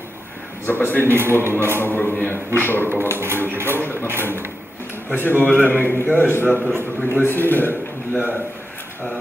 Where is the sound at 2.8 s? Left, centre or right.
Right.